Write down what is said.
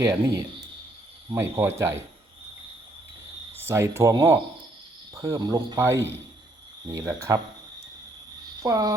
ค่นี้ ไม่พอใจ ใส่ถั่วงอกเพิ่มลงไป นี่แหละครับ ฟ้า